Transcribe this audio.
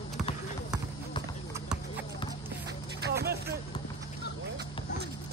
I missed it.